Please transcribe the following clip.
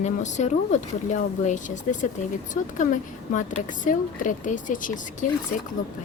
Сироватку для обличчя з 10% Matrixyl 3000 Skin Cyclope.